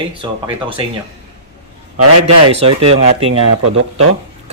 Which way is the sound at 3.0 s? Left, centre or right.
Right.